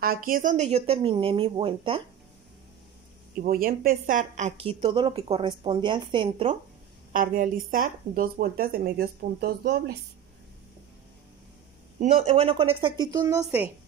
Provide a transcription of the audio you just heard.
Aquí es donde yo terminé mi vuelta y voy a empezar aquí todo lo que corresponde al centro a realizar dos vueltas de medios puntos dobles. No, bueno, con exactitud no sé.